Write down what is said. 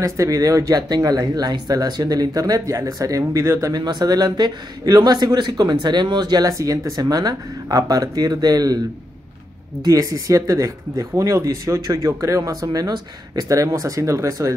Este video ya tenga la instalación del internet, ya les haré un video también más adelante. Y lo más seguro es que comenzaremos ya la siguiente semana, a partir del 17 de junio, 18 yo creo más o menos, estaremos haciendo el resto del